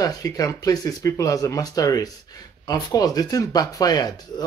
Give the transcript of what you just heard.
That he can place his people as a master race. Of course, the thing backfired.